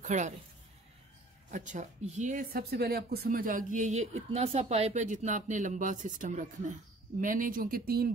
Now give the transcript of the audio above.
खड़ा रहे। अच्छा, ये सबसे पहले आपको समझ आ गई है, ये इतना सा पाइप है जितना आपने लंबा सिस्टम रखना है। मैंने चूँकि 3